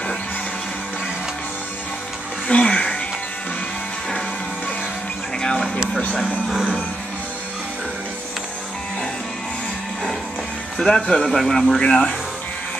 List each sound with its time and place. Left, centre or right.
2.4 s music: centre
5.4 s music: centre
10.8 s speech: centre
11.8 s speech: centre